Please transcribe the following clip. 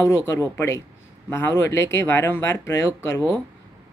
કરવો પડે. મહાવરો એટલે કે વારંવાર પ્રયોગ કરવો.